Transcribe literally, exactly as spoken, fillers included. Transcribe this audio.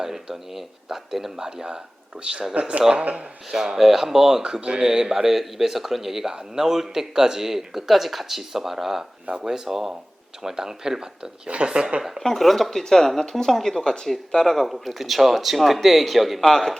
이랬더니 나 때는 말이야 로 시작을 해서 아, 진짜. 네, 한번 그분의 네. 말에 입에서 그런 얘기가 안 나올 때까지 끝까지 같이 있어봐라 라고 해서 정말 낭패를 봤던 기억이 있습니다. 형 그런 적도 있지 않았나? 통성기도 같이 따라가고 그랬던 그쵸. 지금 어. 그때의 기억입니다. 아,